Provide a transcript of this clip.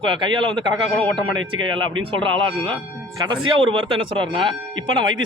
கையால் வந்து காக்கா கூட ஓட்ட மாட்டேன் எச்சி கையால் அப்படின்னு சொல்கிற ஆளாக இருந்தால் கடைசியாக ஒரு வருத்தம் என்ன சொல்கிறாருன்னா, இப்போ நான்.